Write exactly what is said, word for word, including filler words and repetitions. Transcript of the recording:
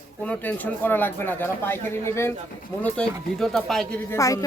কোনো টেনশন করা লাগবে না। যারা পাইকারি নেবেন, মূলত এই ভিডিওটা পাইকারিদের জন্য।